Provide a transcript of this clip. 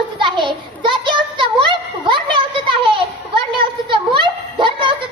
आहे. जाती व्यवस्थेचं मूळ वर्ण व्यवस्थेत आहे. वर्ण व्यवस्थेचं मूळ धर्म व्यवस्थेत.